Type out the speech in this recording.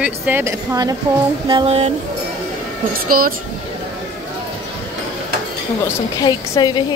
Fruits there, bit of pineapple, melon. Looks good. We've got some cakes over here.